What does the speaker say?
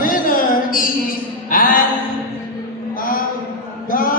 Winner is And